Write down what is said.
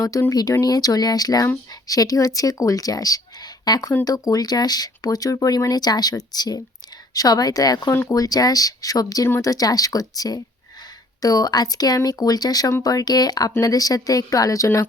নতুন ভিডিও নিয়ে চলে আসলাম, সেটি হচ্ছে কুল চাষ। এখন তো কুল চাষ প্রচুর পরিমাণে চাষ হচ্ছে, সবাই তো এখন কুল চাষ সবজির মতো চাষ করছে। তো আজকে আমি কুল চাষ সম্পর্কে আপনাদের সাথে একটু আলোচনা।